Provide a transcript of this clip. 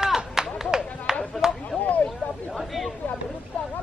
Marco, das Block vor euch darf nicht zu groß werden. Du musst da ran.